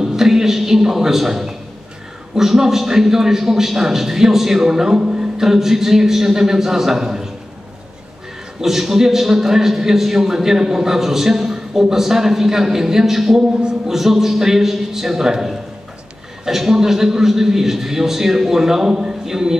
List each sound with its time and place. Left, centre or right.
0.0 s a sound: centre
2.3 s a man's voice: centre
8.5 s a man's voice: centre
13.6 s a man's voice: centre
13.9 s a man's voice: centre